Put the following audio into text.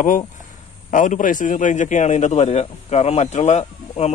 അപ്പോൾ ആ ഒരു പ്രൈസ് റേഞ്ചൊക്കെയാണ് ഇതിന്റെ അകത്ത് വരിക. കാരണം മറ്റുള്ള നമ്മൾ